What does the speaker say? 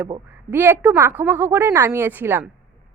দিয়ে একটু মাখো মাখো করে নামিয়েছিলাম।